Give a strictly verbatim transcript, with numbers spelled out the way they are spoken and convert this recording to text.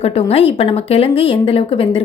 இருக்கட்டுங்க. இப்போ நம்ம கிழங்கு எந்த அளவுக்கு வெந்திருக்கு.